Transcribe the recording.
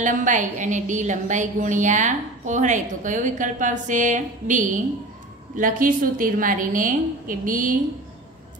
લંબાઈ અને ડી લંબાઈ ગુણ્યા પહોળાઈ. તો કયો વિકલ્પ આવશે? બી. લખીશું તીર મારીને કે બી.